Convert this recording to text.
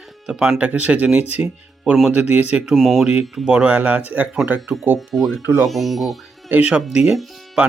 তো পানটাকে সেজে নিচ্ছি। ওর মধ্যে দিয়েছি একটু মৌরি, একটু বড় এলাচ, এক ফোঁটা একটু কর্পূর, একটু লবঙ্গ, এইসব দিয়ে পান।